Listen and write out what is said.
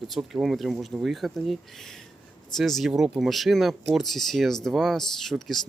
500 км можна виїхати на ній. Це з Європи машина, Port CCS 2, швидкісна.